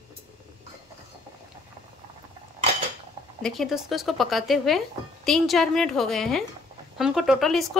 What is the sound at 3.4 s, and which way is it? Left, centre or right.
Speech, centre.